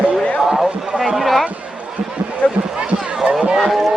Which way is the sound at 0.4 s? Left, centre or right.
Centre.